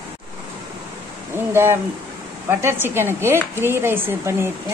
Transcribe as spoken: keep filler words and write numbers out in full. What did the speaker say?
இந்த பட்டர் சிக்கனுக்கு க்ரீ ரைஸ் பண்ணியிருக்கேன்.